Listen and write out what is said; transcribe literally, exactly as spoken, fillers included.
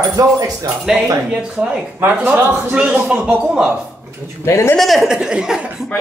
Het is wel extra. Nee, je hebt gelijk. Maar het is wel pleur hem van het balkon af. Nee, nee, nee, nee, nee, nee.